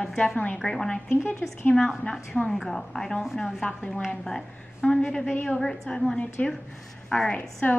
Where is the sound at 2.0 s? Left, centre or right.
Centre.